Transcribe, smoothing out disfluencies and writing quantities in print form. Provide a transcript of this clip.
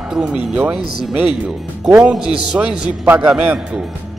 4,5 milhões. Condições de pagamento.